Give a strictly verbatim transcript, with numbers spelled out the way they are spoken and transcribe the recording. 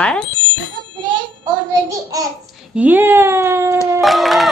Because there is already S. Yeah.